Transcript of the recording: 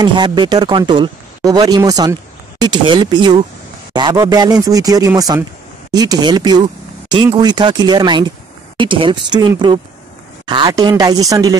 Have better control over emotion. It help you have a balance with your emotion. It help you think with a clear mind. It helps to improve heart and digestion.